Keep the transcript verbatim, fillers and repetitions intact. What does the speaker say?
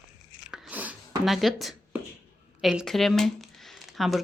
Nugget, el kremi, hamburger.